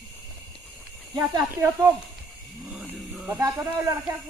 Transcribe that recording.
क्या चाहते हो तुम? बता तो ना लड़का।